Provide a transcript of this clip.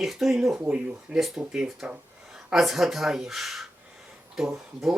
Ніхто й ногою не ступив там. А згадаєш, то було.